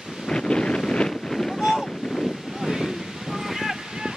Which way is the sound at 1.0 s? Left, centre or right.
Centre.